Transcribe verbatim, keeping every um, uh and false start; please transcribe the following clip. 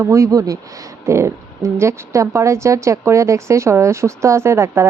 হইব নি। তে injection temperature check করিয়া দেখছে সুস্থ আছে ডাক্তার।